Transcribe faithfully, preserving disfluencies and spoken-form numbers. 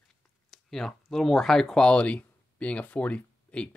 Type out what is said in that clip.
You know, a little more high quality being a forty-eight.